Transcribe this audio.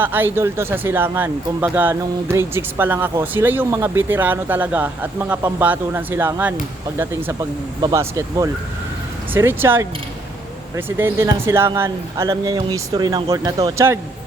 Idol to sa Silangan. Kumbaga, nung grade 6 pa lang ako, sila yung mga veterano talaga at mga pambato ng Silangan pagdating sa pagbabasketball. Si Richard, residente ng Silangan, alam niya yung history ng court na to. Chard,